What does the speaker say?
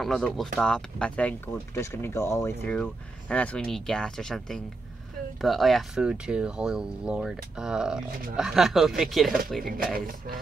Don't know that we'll stop. I think we're just going to go all the way through, unless we need gas or something. Food. But, oh yeah, food too. Holy Lord. I'll pick it up later, guys.